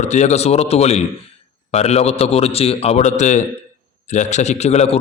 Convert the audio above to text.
പ്രത്യേക സൂറത്തുകളിൽ പരലോകത്തെക്കുറിച്ച്, അവിടുത്തെ രക്ഷശിക്ഷകളെക്കുറിച്ച്.